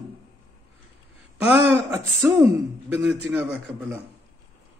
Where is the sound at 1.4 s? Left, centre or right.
Centre.